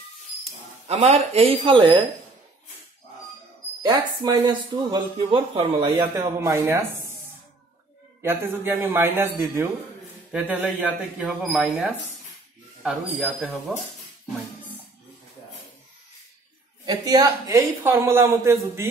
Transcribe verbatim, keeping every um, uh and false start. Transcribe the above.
আমাৰ এইফালে x minus two whole কিউবৰ formula, ইয়াতে হ'ব মাইনাছ। ইয়াতে যদি আমি মাইনাছ দি দিওঁ, তেতিয়াহ'লে ইয়াতে কি হ'ব? মাইনাছ, আৰু ইয়াতে হ'ব মাইনাছ। এতিয়া এই ফৰ্মুলা মতে যদি।